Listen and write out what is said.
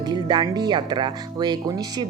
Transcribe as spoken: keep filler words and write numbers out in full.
मधील दांडी यात्रा व एकोणीसशे.